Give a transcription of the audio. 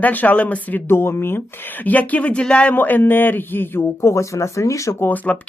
Далі, але ми свідомі, які виділяємо енергію. У когось вона сильніша, у когось слабкіша.